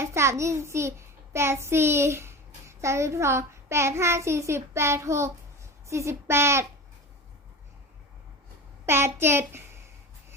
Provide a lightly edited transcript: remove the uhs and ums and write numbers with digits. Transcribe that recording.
8 3 24 8 4 32 8 5 40 8 6 48 8 7